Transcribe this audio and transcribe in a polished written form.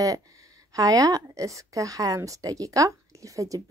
ከ20 እስከ 25 ደቂቃ ሊፈጅብን።